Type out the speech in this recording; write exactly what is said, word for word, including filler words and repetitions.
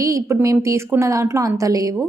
ఇప్పుడు మేము తీసుకున్న దాంట్లో అంత లేవు.